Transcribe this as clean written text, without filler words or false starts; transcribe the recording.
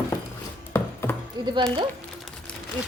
ಇದು ಬಂದು ಈ.